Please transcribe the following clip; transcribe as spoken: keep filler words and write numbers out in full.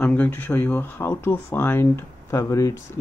I'm going to show you how to find favorites.